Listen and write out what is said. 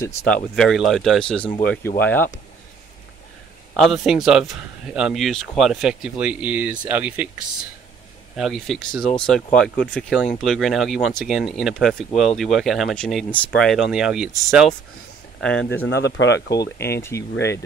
Start with very low doses and work your way up. Other things I've used quite effectively is AlgaeFix. AlgaeFix is also quite good for killing blue-green algae. Once again, in a perfect world, you work out how much you need and spray it on the algae itself. And there's another product called Anti-Red.